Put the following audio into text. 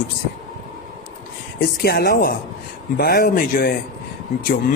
से। इसके अलावा बायो में जो है जो।